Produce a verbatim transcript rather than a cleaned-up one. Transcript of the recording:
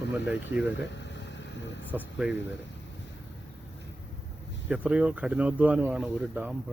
ഒന്ന് ലൈക്ക് ചെയ്തേരെ, ഒന്ന് സബ്സ്ക്രൈബ് ചെയ്തേരെ. എത്രയോ കഠിനാധ്വാനമാണ് ഒരു ഡാം.